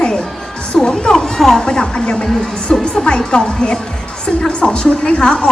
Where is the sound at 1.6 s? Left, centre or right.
Left.